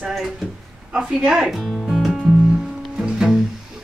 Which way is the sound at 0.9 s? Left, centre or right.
Centre.